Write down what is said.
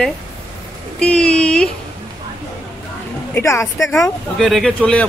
টি একটু আস্তে খাও। ওকে রেখে চলে যাব।